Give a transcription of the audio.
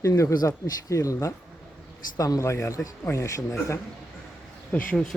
1962 yılında İstanbul'a geldik 10 yaşındayken. Şu.